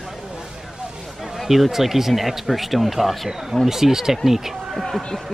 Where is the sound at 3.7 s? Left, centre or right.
Centre.